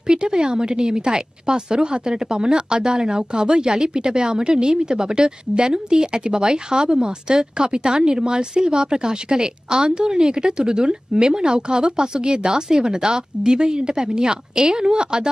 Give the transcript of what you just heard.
පිටව යාමට නියමිතයි. පස්වරු 4ට පමණ අදාළ නෞකාව යළි පිටව යාමට නියමිත බවට දැනුම් දී ඇති බවයි හාබර් මාස්ටර් කපිතාන් නිර්මාල් සිල්වා ප්‍රකාශ කළේ. ආන්දෝලනයකට තුඩු දුන් මෙම නෞකාව පසුගිය 16 වනදා දිවයිනට පැමිණියා. ඒ අනුව අදාළ